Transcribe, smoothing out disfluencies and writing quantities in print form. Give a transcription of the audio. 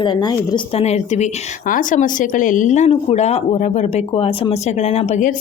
ಎದುರಿಸ್ತಾನೆ ಇರ್ತೀವಿ. ಆ ಸಮಸ್ಯೆಗಳೆಲ್ಲನೂ ಕೂಡ ಹೊರಬರಬೇಕು, ಆ ಸಮಸ್ಯೆಗಳನ್ನು.